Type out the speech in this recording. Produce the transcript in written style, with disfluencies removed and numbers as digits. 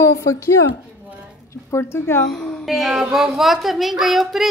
Fofo aqui, ó. De Portugal. A vovó também ganhou presente.